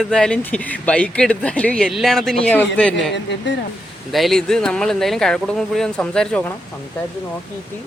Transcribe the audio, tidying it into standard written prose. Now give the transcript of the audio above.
എടുത്താലും ബൈക്ക് എടുത്താലും എല്ലാണത്തിനും ഈ അവസ്ഥ തന്നെ. എന്തായാലും ഇത് നമ്മൾ എന്തായാലും കഴക്കൂട്ടം പോയി ഒന്ന് സംസാരിച്ച് നോക്കണം. സംസാരിച്ച് നോക്കിയിട്ട്.